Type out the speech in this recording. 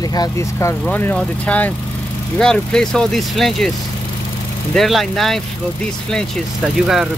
Have these cars running all the time. You gotta replace all these flanges. And they're like 9 of these flanges that you gotta